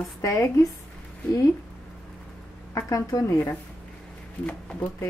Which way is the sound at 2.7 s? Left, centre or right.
Left.